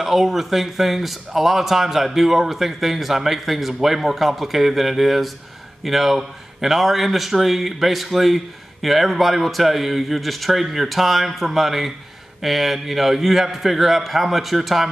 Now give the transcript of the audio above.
Overthink things. A lot of times I do overthink things. I make things way more complicated than it is. You know, in our industry, basically, you know, everybody will tell you, you're just trading your time for money, and you know, you have to figure out how much your time